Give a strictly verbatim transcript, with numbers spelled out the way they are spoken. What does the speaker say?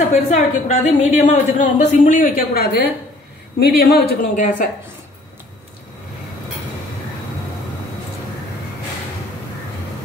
பெருசாக வைக்கக்கூடாது, மீடியமாக வச்சுக்கணும். ரொம்ப சிம்லையும் வைக்கக்கூடாது, மீடியமாக வச்சுக்கணும் கேஸை.